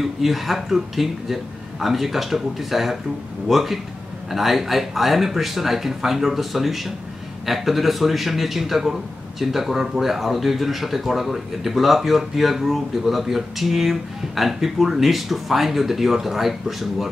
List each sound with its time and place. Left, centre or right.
0.0 s speech: centre